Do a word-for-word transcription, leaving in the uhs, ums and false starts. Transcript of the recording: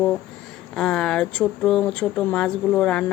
আর ছোট ছোট মাছগুলো রান্না।